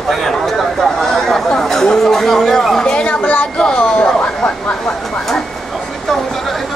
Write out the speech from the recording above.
Dia nak berlaga.